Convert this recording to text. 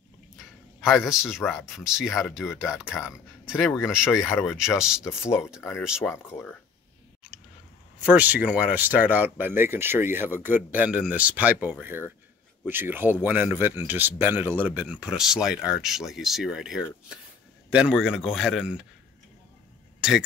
Hi, this is Rob from seehowtodoit.com. Today we're going to show you how to adjust the float on your swamp cooler. First, you're going to want to start out by making sure you have a good bend in this pipe over here, which you could hold one end of it and just bend it a little bit and put a slight arch like you see right here. Then we're going to go ahead and take